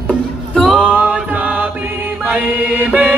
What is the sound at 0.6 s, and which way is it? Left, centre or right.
Music, centre.